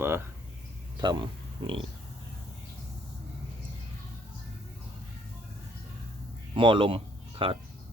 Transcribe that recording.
มา ทำนี่ หม้อลมขาด